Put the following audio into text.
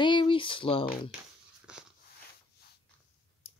Very slow.